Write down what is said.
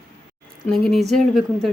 ನನಗೆ ನಿಜ ಹೇಳಬೇಕು ಅಂತ.